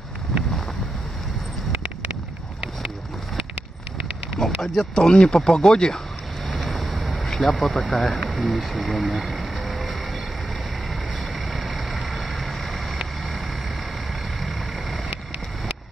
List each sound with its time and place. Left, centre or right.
4.4 s speech: centre
6.5 s a sound: centre
8.3 s speech: centre
11.5 s vehicle: centre